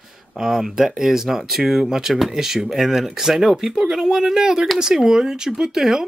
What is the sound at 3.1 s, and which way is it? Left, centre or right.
Speech, centre.